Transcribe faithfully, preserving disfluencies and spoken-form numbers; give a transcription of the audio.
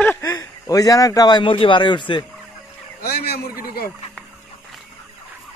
ওই যেন একটা ভাই মুরগি বার হয়ে উঠছে। এই মেয়ে মুরগি ঢুকাও।